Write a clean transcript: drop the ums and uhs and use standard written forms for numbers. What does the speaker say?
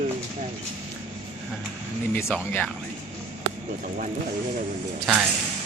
ใช่ นี่มีสองอย่างเลย เปิด2 วันด้วยไม่ใช่วันเดียว ใช่